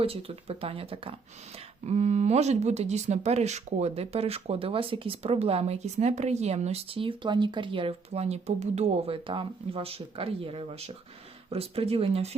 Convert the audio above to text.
Тут питання таке. Можуть бути дійсно перешкоди, у вас якісь проблеми, якісь неприємності в плані кар'єри, в плані побудови та вашої кар'єри, ваших розподілення.